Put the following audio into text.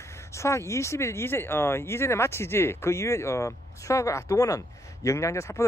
수확 20일 이전에 마치지 그 이후에 수확을 앞두고는 영양제 살포도.